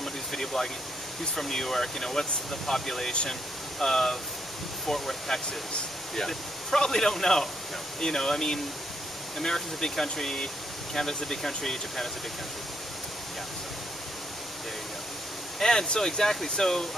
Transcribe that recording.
Someone who's video blogging, who's from New York, you know, what's the population of Fort Worth, Texas? Yeah. They probably don't know. No. You know, I mean, America's a big country, Canada's a big country, Japan is a big country. Yeah, so there you go. And so exactly, so.